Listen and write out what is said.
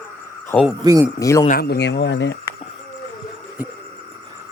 เขาวิ่งหนีลงน้ำกันไงเมื่อวานเนี้ย